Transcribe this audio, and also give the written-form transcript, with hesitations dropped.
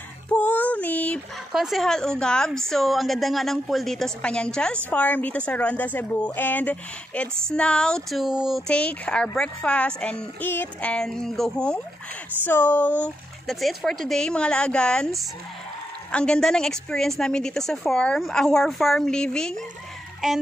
Pool ni Konsehal Ungab. So, ang ganda nga ng pool dito sa kanyang John's Farm dito sa Ronda, Cebu. And it's now to take our breakfast and eat and go home. So, that's it for today, mga laagans. Ang ganda ng experience namin dito sa farm, our farm living. And